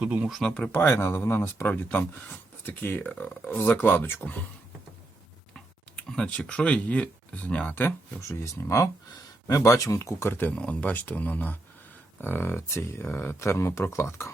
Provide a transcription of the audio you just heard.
Думав, що вона припаяна, але вона насправді там в такій в закладочку. Значить, якщо її зняти, я вже її знімав, ми бачимо таку картину. От бачите, воно на цій термопрокладка.